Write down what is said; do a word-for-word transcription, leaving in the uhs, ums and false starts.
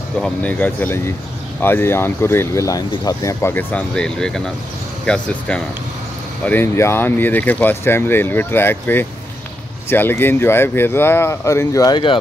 तो हमने कहा चलें जी आज अयान को रेलवे लाइन दिखाते हैं, पाकिस्तान रेलवे का ना क्या सिस्टम है। और अयान ये देखे first time railway track पे चल के इंजॉय फिर रहा है और इंजॉय कर।